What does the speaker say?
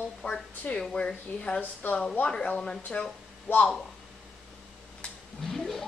Part 2, where he has the water elemental, Wawa.